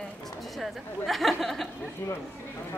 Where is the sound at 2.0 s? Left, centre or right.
Left.